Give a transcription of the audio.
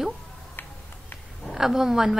अब हम वन।